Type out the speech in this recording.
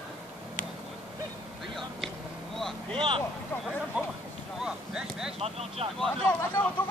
Aí, ó. Boa. Boa. Boa. Mexe, mexe. Ladrão, Thiago. Ladrão, ladrão, eu tô.